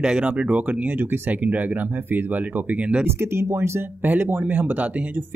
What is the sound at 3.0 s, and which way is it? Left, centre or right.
Speech, right.